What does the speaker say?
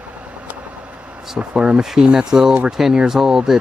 So for a machine that's a little over 10 years old,